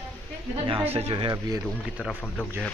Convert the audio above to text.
यहाँ से जो है अब ये रूम की तरफ हम लोग जो है।